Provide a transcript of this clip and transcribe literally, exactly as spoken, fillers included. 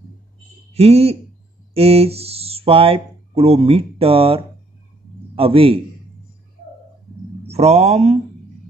He is five kilometer away from.